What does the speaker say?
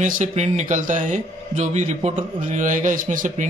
से प्रिंट निकलता है, जो भी रिपोर्ट रहेगा इसमें से प्रिंट।